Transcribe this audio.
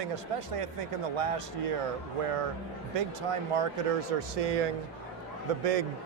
Especially I think in the last year where big time marketers are seeing the big